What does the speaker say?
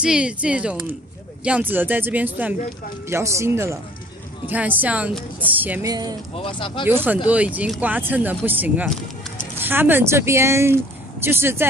这种样子的，在这边算比较新的了。你看，像前面有很多已经刮蹭的不行了。他们这边就是在。